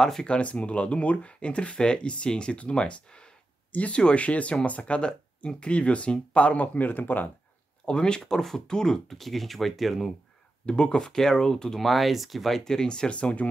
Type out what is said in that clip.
Ficar nesse mundo lá do muro, entre fé e ciência e tudo mais. Isso eu achei assim uma sacada incrível assim para uma primeira temporada. Obviamente que para o futuro do que a gente vai ter no The Book of Kells, tudo mais, que vai ter a inserção de